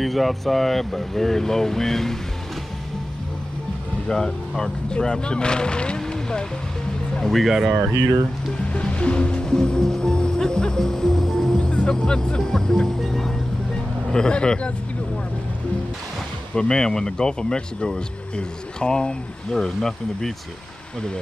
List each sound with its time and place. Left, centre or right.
0.0 s speech: centre
4.1 s speech: centre
5.9 s vehicle: centre
7.2 s speech: centre
8.6 s music: left; by 11.6 s centre
11.7 s speech: centre
13.7 s vehicle: left
16.5 s speech: centre